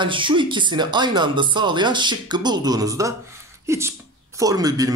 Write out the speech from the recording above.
Yani şu ikisini aynı anda sağlayan şıkkı bulduğunuzda hiç formül bilmenize